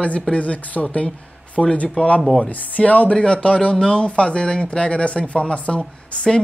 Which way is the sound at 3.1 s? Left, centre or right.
Left.